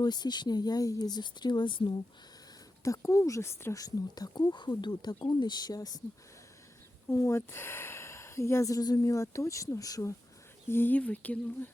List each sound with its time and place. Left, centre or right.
0.0 s speech: left
2.8 s speech: left
3.8 s speech: left
7.1 s speech: left
10.7 s speech: left